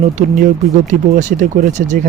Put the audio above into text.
নতুন নিয়োগ বিজ্ঞপ্তি প্রকাশিত করেছে, যেখানে।